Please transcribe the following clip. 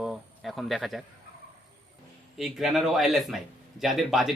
এখন দেখা যাক। এই গ্রানারো ওয়্যারলেস মাইক যাদের বাজেট।